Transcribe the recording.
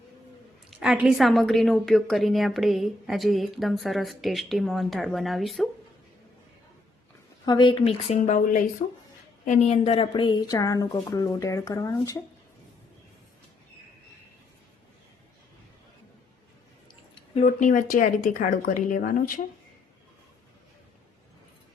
આટલી સામગ્રીનો ઉપયોગ કરીને આપણે આજે એકદમ સરસ ટેસ્ટી મોહનથાળ બનાવીશું. હવે એક મિક્સિંગ બાઉલ લઈશું. એની અંદર આપણે ચણાનો કકરો લોટ એડ કરવાનો છે. લોટની વચ્ચે આ રીતે ખાડો કરી લેવાનો છે.